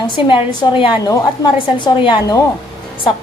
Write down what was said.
Si Meryll Soriano at Maricel Soriano. Sa